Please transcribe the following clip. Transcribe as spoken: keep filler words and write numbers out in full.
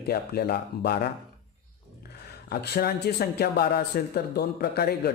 आपल्याला बारा. अक्षरांची संख्या बारा असेल तर दोन प्रकारे गट.